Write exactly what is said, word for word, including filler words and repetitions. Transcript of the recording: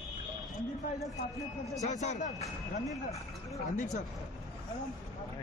Sandeep भाई इधर साथ में। Sir sir Randeep sir. Randeep sir.